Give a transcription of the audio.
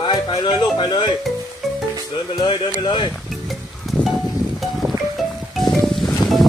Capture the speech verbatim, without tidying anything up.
ไปไปเลยลูกไปเลย เดินไปเลยเดินไปเลย